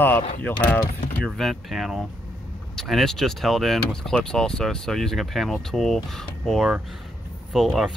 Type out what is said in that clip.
Top, you'll have your vent panel, and it's just held in with clips also, so using a panel tool or